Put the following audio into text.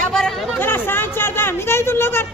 चला 6 4 10, निघा इथून लवकर.